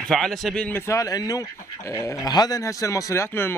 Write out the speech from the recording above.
فعلى سبيل المثال انه هذا هسه المصريات من.